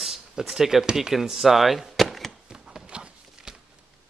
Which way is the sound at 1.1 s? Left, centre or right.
Centre.